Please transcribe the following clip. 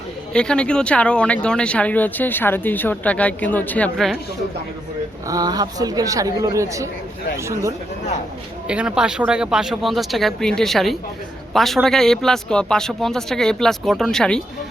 এখানে কিন্তু হচ্ছে আরও অনেক ধরনের শাড়ি রয়েছে। 350 টাকায় কিন্তু হচ্ছে আপনার হাফ সিল্কের শাড়িগুলো রয়েছে সুন্দর। এখানে 500 টাকা, 550 টাকায় প্রিন্টের শাড়ি, 500 টাকা A+, 550 টাকা A+ cotton sari.